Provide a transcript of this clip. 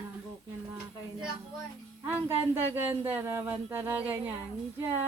Ang buhok niyan, mga kainang. Ang ganda-ganda naman talaga niyan. Diyan.